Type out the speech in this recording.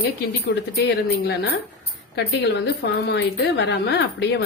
கிண்டி கொடுத்துட்டே இருந்தீங்களன்னா கட்டிகள் வந்து ஃபார்ம் ஆயிட்டு வராம அப்படியே.